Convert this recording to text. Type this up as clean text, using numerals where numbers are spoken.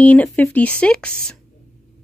1956.